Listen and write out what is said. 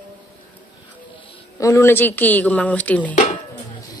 Ulune ciki iku mang mestine.